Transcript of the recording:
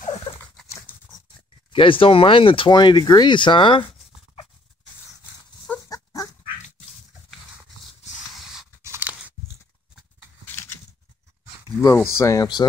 You guys don't mind the 20 degrees, huh? Little Samson.